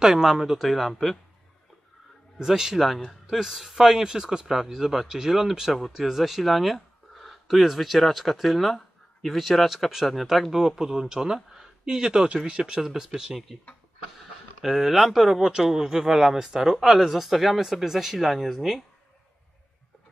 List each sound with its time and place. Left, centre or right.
0.0 s speech: centre
2.3 s speech: centre
14.6 s speech: centre